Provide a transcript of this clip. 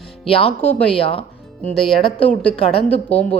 யாக்கோபையா இந்த இடத்த விட்டு கடந்து போகும்போது.